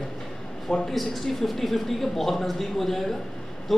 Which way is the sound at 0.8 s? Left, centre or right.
Centre.